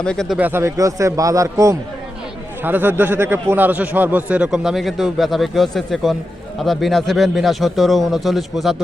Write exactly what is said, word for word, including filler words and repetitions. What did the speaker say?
আমি কিন্তু বেচা বিক্রি হচ্ছে, বাজার কম, সাড়ে চোদ্দোশো থেকে পনেরোশো সর্বোচ্চ এরকম দামে কিন্তু বেচা বিক্রি হচ্ছে। চেকন আপনার বিনা সেভেন, বিনা সতেরো, উনচল্লিশ, পঁচাত্তর।